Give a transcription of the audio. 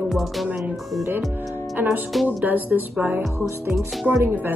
Welcome and included. And our school does this by hosting sporting events.